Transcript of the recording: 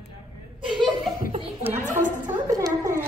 We're not supposed to talk about that.